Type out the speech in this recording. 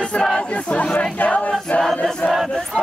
Ratis, un rankelės vedasi, vedasi.